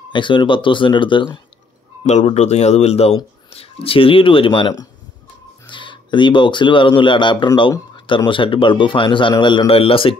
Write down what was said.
Maximum ഒരു 10 ദിവസത്തിന്റെ അടുത്ത് ബൾബ് ഇട്ട് കൊടുത്തു കഴിഞ്ഞാൽ അത് വലുതാവും. ചെറിയൊരു വരുമാനം. അത് ഈ ബോക്സിൽ വേറെ ഒന്നുമില്ല, അഡാപ്റ്റർ ഉണ്ടാവും, thermostat, bulb, fan, സാധനങ്ങളെല്ലാം ഉണ്ടാവും. എല്ലാം സെറ്റ്.